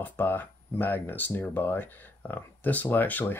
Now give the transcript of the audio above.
By magnets nearby. This will actually